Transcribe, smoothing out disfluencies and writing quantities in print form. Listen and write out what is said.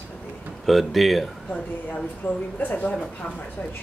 Per day. Per day. Per day, yeah, with chlorine, because I don't have a pump, right, so I